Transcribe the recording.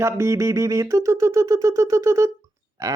ครับ B B B B ตุ๊ดตุ๊ดตุ๊ดตุ๊ดตุ๊ดตุ๊ดตุ๊ดตุ๊ด